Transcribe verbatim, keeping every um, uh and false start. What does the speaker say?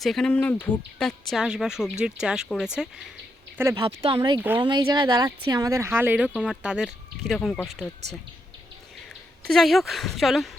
সেখানে মনে হয় ভুট্টার চাষ বা সবজির চাষ করেছে। তাহলে ভাবতো আমরা এই গরমে এই জায়গায় দাঁড়াচ্ছি, আমাদের হাল এরকম, আর তাদের কীরকম কষ্ট হচ্ছে। তো যাই হোক, চলো।